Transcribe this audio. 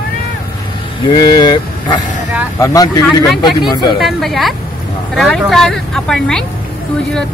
ये हनुमान टेकड़ी गणपति मंडल, सुल्तान बाजार, royal crown apartment 203।